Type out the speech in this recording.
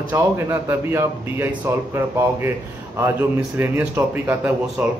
बचाओगे ना तभी आप DI solve कर पाओगे, जो मिसलेनियस टॉपिक आता है वो सॉल्व।